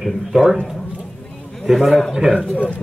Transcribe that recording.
Start. T minus 10.